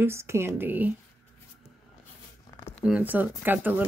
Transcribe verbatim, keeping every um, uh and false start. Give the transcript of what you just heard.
Loose candy. And it's got the little